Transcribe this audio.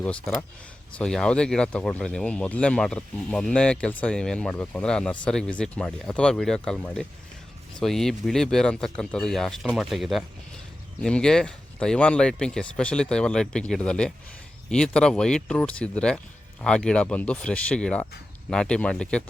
ಗೋಸ್ಕರ. ಸೊ ಯಾವುದೇ ಗಿಡ ತೊಗೊಂಡ್ರೆ ನೀವು ಮೊದಲನೇ ಕೆಲಸ ನೀವೇನು ಮಾಡಬೇಕು ಅಂದರೆ, ಆ ನರ್ಸರಿಗೆ ವಿಸಿಟ್ ಮಾಡಿ ಅಥವಾ ವೀಡಿಯೋ ಕಾಲ್ ಮಾಡಿ. ಸೊ ಈ ಬಿಳಿ ಬೇರು ಅಂತಕ್ಕಂಥದ್ದು ಎಷ್ಟರ ಮಟ್ಟಿಗಿದೆ ನಿಮಗೆ? Taiwan light pink, especially Taiwan light pink ಗಿಡದಲ್ಲಿ ಈ ಥರ ವೈಟ್ ರೂಟ್ಸ್ ಇದ್ದರೆ ಆ ಗಿಡ ಬಂದು ಫ್ರೆಶ್ ಗಿಡ, ನಾಟಿ ಮಾಡಲಿಕ್ಕೆ.